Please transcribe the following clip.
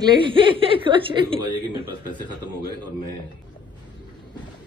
कुछ हुआ ये कि मेरे पास पैसे खत्म हो गए और मैं।